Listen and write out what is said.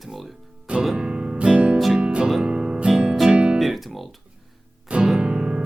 Ritim oluyor. Kalın, in, çık, kalın, in, çık, bir ritim oldu. Kalın.